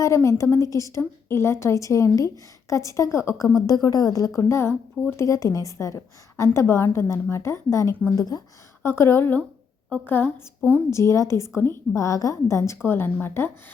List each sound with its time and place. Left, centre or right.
0.0 s a woman's voice: left
3.8 s a woman's voice: left
4.4 s a woman's voice: left
5.1 s a woman's voice: left
8.1 s a woman's voice: left
8.8 s a woman's voice: left
10.9 s a woman's voice: left
12.0 s a woman's voice: left